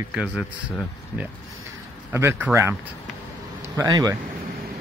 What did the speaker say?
Because it's, yeah, a bit cramped. But anyway.